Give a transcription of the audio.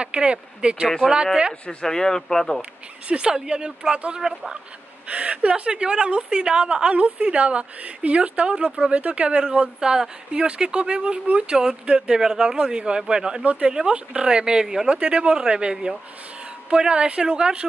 Crepe de chocolate. Se salía del plato. Se salía del plato, es verdad. La señora alucinaba, alucinaba. Y yo estaba, os lo prometo, que avergonzada. Y yo, es que comemos mucho, de verdad os lo digo, ¿eh? Bueno, no tenemos remedio, no tenemos remedio. Pues nada, ese lugar.